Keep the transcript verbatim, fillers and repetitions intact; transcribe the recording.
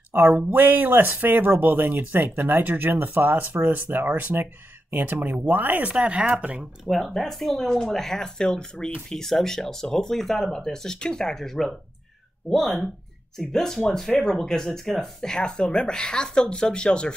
are way less favorable than you'd think. The nitrogen, the phosphorus, the arsenic, the antimony. Why is that happening? Well, that's the only one with a half-filled three p subshell. So hopefully you thought about this. There's two factors, really. One, see, this one's favorable because it's gonna half-fill. Remember, half-filled subshells are